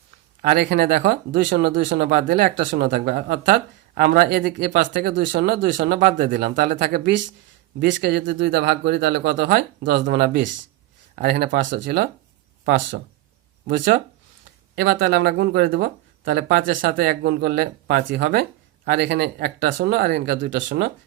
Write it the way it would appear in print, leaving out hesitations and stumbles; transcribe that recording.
আর এখানে দেখো 2 0 2 0 বাদ দিলে একটা শূন্য থাকবে, অর্থাৎ আমরা এদিক এ পাশ থেকে 2 0 2 0 বাদ দিয়ে দিলাম, তাহলে থাকে 20। 20কে যদি 2 দিয়ে ভাগ করি তাহলে কত হয়? 10 দুগুণা 20। আর এখানে 500 ছিল, 500, বুঝছো? এবার তাহলে আমরা গুণ করে দেবো। তাহলে 5-এর সাথে 1 গুণ করলে 5ই হবে, আর এখানে একটা শূন্য আর এখানকার দুইটা শূন্য।